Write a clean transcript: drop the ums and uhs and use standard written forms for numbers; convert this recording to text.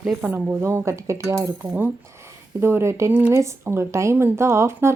Apply பண்ணும்போதும் கட்டி கட்டியாக இருக்கும். இது ஒரு 10 மினிட்ஸ், உங்களுக்கு டைம் இருந்தால் of an hour.